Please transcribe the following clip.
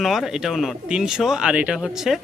নর, এটাও নর, 300। আর এটা হচ্ছে